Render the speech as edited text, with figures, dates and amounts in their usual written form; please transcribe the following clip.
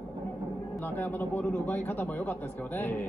中山のボールの奪い方も良かったですけどね。